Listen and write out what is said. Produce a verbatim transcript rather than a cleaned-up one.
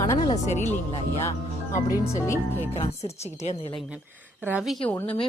மனநல சரியில்லைங்களா ஐயா அப்படின்னு சொல்லி கேட்குறான் சிரிச்சுக்கிட்டே அந்த இளைஞன். ரவிக்கு ஒன்றுமே.